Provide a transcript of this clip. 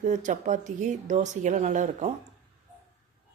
சப்பாத்திக்கு, தோசைக்கெல்லாம் நல்லாயிருக்கும்.